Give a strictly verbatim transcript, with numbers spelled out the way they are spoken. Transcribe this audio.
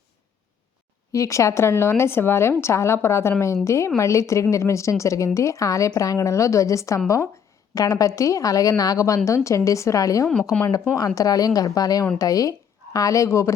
ఈ క్షేత్రంలోనే శివాలయం చాలా పురాతనమైంది. మళ్ళీ తిరిగి నిర్మించడం జరిగింది. ఆలయ ప్రాంగణంలో ధ్వజస్తంభం, గణపతి, అలాగే నాగబంధం, చండీశ్వరాలయం, ముఖమండపం, అంతరాలయం, గర్భాలయం ఉంటాయి. ఆలయ గోపుర.